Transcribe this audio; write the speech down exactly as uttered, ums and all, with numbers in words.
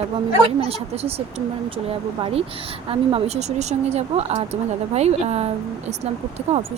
যাবো আমি বাড়ি, মানে সাতাশে সেপ্টেম্বর আমি চলে যাবো বাড়ি। আমি মামি শাশুড়ির সঙ্গে যাব, আর তোমার দাদাভাই ইসলামপুর থেকে অফিস।